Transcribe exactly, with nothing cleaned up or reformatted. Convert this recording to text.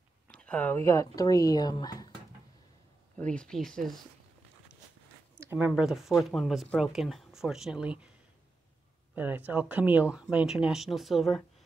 Uh, we got three um, of these pieces. I remember the fourth one was broken, unfortunately. But it's Alchemille by International Silver.